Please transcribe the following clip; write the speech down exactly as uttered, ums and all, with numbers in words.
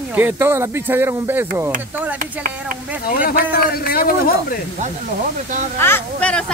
Que todas las bichas dieron un beso. Que todas las bichas le dieron un beso. Ahora falta el regalo a los hombres. Los hombres están Ah, pero.